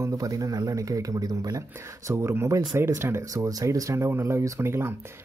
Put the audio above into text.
வந்து பார்த்திங்கன்னா நல்லா நிற்க வைக்க முடியுது மொபைலை. ஸோ ஒரு mobile side stand, so side ஸ்டாண்டாகவும் நல்லா யூஸ் பண்ணிக்கலாம்.